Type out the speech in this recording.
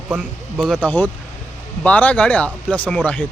आपण बघत आहोत. 12 गाड्या आपल्या समोर आहेत.